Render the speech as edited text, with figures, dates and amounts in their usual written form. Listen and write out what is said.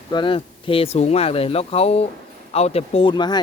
ตอนนั้นเทสูงมากเลย แล้วเขาเอาแต่ปูนมาให้